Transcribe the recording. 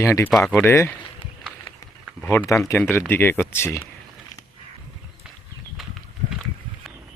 হাঁটি পা করে ভোটদান কেন্দ্রের দিকে এগোচ্ছি।